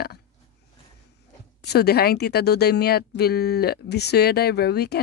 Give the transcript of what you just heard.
Så det har ikke Tita Duday med at vil besøge dig hver weekend.